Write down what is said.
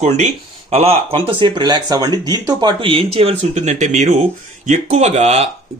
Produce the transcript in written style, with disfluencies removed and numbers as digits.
అలా కొంతసేపు రిలాక్స్ అవ్వండి. దీంతో పాటు ఏం చేయవలసి ఉంటుందంటే మీరు ఎక్కువగా